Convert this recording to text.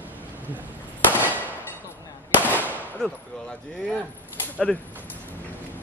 Aduh. Astagfirullahaladzim. Aduh.